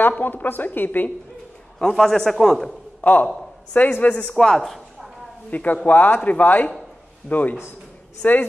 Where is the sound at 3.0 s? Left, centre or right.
Left.